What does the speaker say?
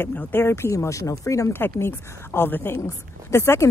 Hypnotherapy, emotional freedom techniques, all the things. The second